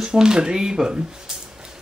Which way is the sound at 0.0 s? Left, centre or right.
Centre.